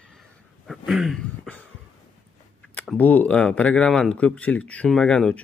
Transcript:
Bu programmani ko'pchilik tushunmagani uchun.